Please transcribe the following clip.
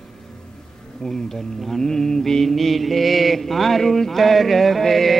உந்தன் அன்பினிலே அருள் தரவே.